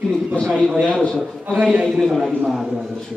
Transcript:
किनकि पछाडि अँध्यारो छ, अगाडि आइदिनका लागि म आग्रह गर्छु।